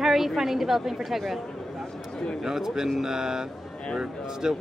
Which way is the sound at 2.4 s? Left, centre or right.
Centre.